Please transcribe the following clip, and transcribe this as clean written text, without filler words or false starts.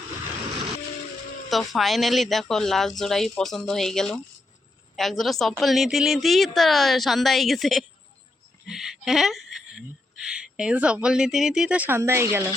তো ফাইনালি দেখো লাস্ট জোড়াই পছন্দ হয়ে গেল। এক জোড়া চপ্পল নিতে নিতেই তো সন্ধ্যা হয়ে গেছে। হ্যাঁ, এই চপ্পল নিতে নিতেই তো সন্ধ্যা হয়ে গেল।